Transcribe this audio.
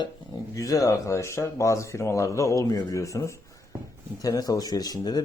Güzel arkadaşlar. Bazı firmalarda olmuyor biliyorsunuz. İnternet alışverişinde de.